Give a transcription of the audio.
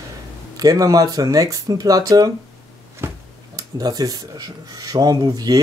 Gehen wir mal zur nächsten Platte. Das ist Jean Bouvier.